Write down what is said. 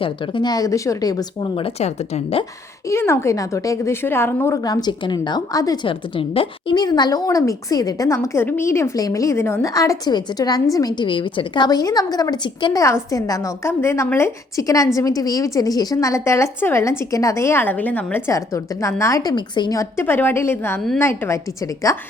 ചേർത്ത് കൊടുക്കുക. ഞാൻ ഏകദേശം ഒരു ടേബിൾ സ്പൂണും കൂടെ ചേർത്തിട്ടുണ്ട്. ഇനി നമുക്ക് ഇതിനകത്തോട്ട് ഏകദേശം ഒരു 600 ഗ്രാം ചിക്കൻ ഉണ്ടാവും, അത് ചേർത്തിട്ടുണ്ട്. ഇനി ഇത് നല്ലോണം മിക്സ് ചെയ്തിട്ട് നമുക്ക് ഒരു മീഡിയം ഫ്ലെയിമിൽ ഇതിനൊന്ന് അടച്ച് വെച്ചിട്ട് ഒരു 5 മിനിറ്റ് വേവിച്ചെടുക്കാം. അപ്പോൾ ഇനി നമുക്ക് നമ്മുടെ ചിക്കന്റെ അവസ്ഥ എന്താണെന്ന് നോക്കാം. ഇത് നമ്മൾ ചിക്കൻ 5 മിനിറ്റ് വേവിച്ചതിന് ശേഷം നല്ല തിളച്ച വെള്ളം ചിക്കന്റെ അതേ അളവിൽ നമ്മൾ ചേർത്ത് കൊടുത്തിട്ട് നന്നായിട്ട് മിക്സ് ചെയ്ത് ഇനി ഒറ്റ പരിപാടിയിൽ ഇത് നന്നായിട്ട് വറ്റിച്ചെടുക്കുക.